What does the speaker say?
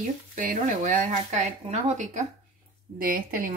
Pero le voy a dejar caer una gotica de este limón.